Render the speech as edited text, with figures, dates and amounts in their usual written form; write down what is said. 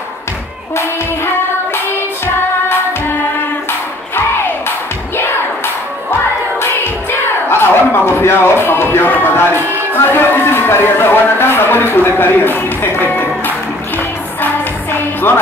We help each other. Hey, you! What do we do? Ah, wapi makofi yao? Wapi makofi yao tafadhali? Unajua hizi ni career zao, wanadansa according to the career. Keeps us safe. Unaona?